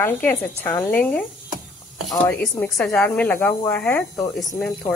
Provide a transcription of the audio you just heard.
डाल के ऐसे छान लेंगे। और इस मिक्सर जार में लगा हुआ है तो इसमें हम थोड़ा।